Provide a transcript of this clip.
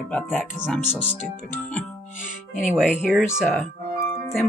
About that because I'm so stupid. Anyway, here's a.